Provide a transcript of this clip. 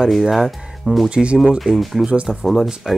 Variedad, muchísimos e incluso hasta fondos.